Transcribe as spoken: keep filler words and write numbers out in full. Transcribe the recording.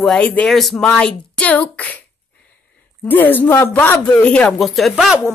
There's my Duke. There's my Bobby. Here, I'm going to throw Bob.